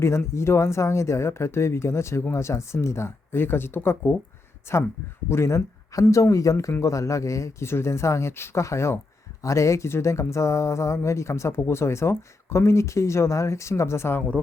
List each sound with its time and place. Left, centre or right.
0.0 s speech: left
7.7 s speech: left
14.2 s speech: left